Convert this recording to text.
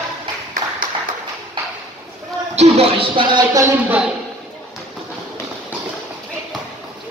2 points para kay Kalimbay.